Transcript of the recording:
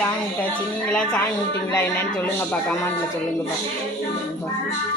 சாமி கும்பிட்டாச்சு. நீங்களாம் சாமி கும்பிட்டீங்களா என்னன்னு சொல்லுங்கப்பா, கமெண்டில் சொல்லுங்கப்பா.